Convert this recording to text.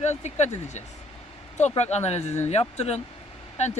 Biraz dikkat edeceğiz. Toprak analizini yaptırın.